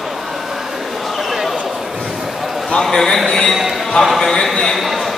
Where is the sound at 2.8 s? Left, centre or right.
Centre.